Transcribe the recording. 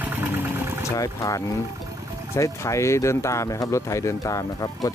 ใช้ผ่าน ใช้ไถเดินตามนะครับรถไถเดินตามนะครับก็